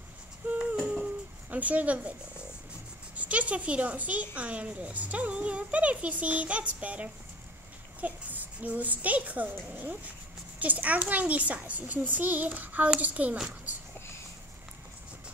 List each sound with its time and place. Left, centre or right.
0.4 s a sound: right
1.5 s a child's voice: right
3.2 s a woman's voice: centre